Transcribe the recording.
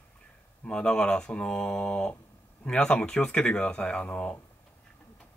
まあだから皆さんも気をつけてください。